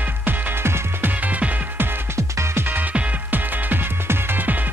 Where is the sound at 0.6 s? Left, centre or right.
Right.